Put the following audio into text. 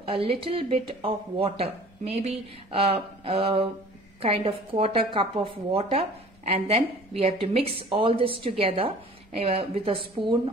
A little bit of water, maybe a kind of quarter cup of water, and then we have to mix all this together with a spoon.